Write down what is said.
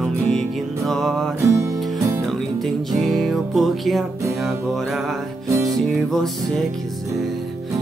Não me ignora. Não entendi o porquê até agora. Se você quiser.